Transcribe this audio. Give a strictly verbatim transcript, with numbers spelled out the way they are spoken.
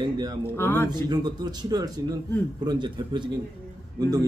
맹대하, 뭐 원형부시 아, 네. 이런 것도 치료할 수 있는 음. 그런 이제 대표적인 운동이.